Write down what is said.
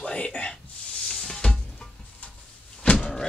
Play. All right.